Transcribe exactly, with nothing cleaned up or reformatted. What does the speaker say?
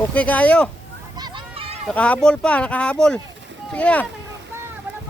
Okay kayo. Nakahabol pa, nakahabol. Sige na.